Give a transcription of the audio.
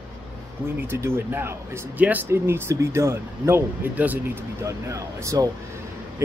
We need to do it now. It's, yes, it needs to be done. No, it doesn't need to be done now. And so